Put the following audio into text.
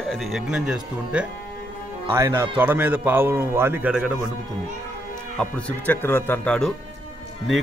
అది యజ్ఞం చేస్తూ ఉంటే ఆయన తొడ మీద పావురం వాలి గడగడ వణుకుతుంది. అప్పుడు శివచక్రవర్తి అంటాడు, నీ